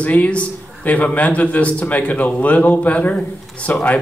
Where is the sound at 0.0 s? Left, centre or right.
Left.